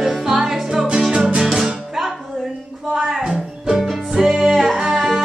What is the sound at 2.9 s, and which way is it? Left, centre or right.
Music, centre.